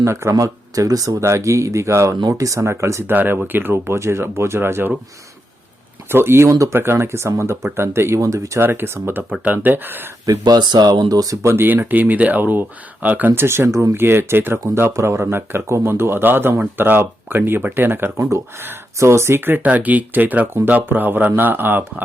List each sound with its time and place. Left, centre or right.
0.0 s speech: right
1.2 s speech: right
3.1 s speech: right
6.1 s speech: right
6.5 s speech: right
6.7 s speech: right
8.6 s speech: right
10.2 s speech: right
11.4 s speech: right